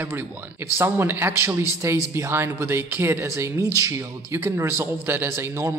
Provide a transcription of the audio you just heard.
Everyone. If someone actually stays behind with a kid as a meat shield, you can resolve that as a normal